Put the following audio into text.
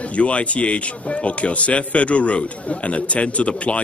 UITH, Oke-Ose Federal Road, and attend to the plight